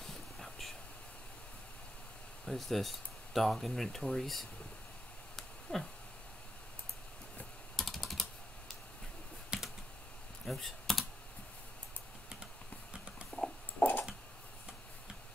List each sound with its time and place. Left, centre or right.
0.0 s whispering: centre
2.4 s speech: centre
5.3 s a sound: centre
7.7 s typing: centre
9.5 s computer keyboard: centre
10.5 s computer keyboard: centre
13.7 s a sound: left